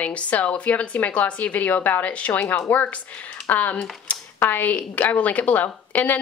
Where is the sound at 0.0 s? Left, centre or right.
Left.